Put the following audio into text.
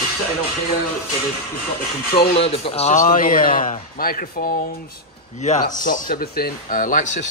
Setting up here, so they've got the controller, they've got the system going on, microphones, laptops, everything, light system.